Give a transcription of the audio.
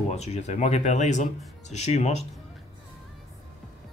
Që që thoj, ma ke pe dhezëm, se shym është.